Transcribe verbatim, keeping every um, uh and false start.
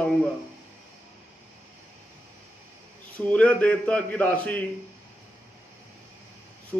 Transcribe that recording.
बताऊंगा। सूर्य देवता की राशि।